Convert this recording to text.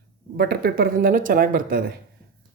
Butter ಪೇಪರ್ದಿಂದನೂ ಚೆನ್ನಾಗಿ ಬರ್ತದೆ.